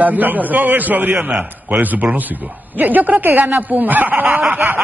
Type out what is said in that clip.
Con todo eso, Adriana, ¿cuál es su pronóstico? Yo creo que gana Puma, porque